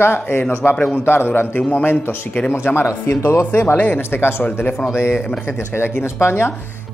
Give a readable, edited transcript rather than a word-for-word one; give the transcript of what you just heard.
Nos va a preguntar durante un momento si queremos llamar al 112, ¿vale? En este caso el teléfono de emergencias que hay aquí en España.